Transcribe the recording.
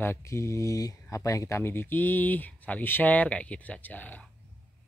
Bagi apa yang kita miliki, saling share kayak gitu saja.